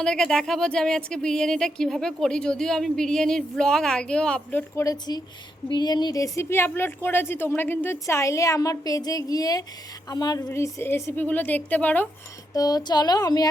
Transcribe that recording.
তোমাদেরকে দেখাবো যে আমি আজকে বিরিয়ানিটা কিভাবে করি। যদিও আমি বিরিয়ানির ব্লগ আগেও আপলোড করেছি, বিরিয়ানির রেসিপি আপলোড করেছি, তোমরা কিন্তু চাইলে আমার পেজে গিয়ে আমার রেসিপিগুলো দেখতে পারো। তো চলো আমি।